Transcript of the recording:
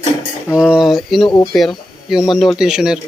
Ino-offer yung manual tensioner.